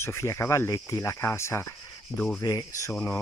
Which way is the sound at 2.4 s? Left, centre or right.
Left.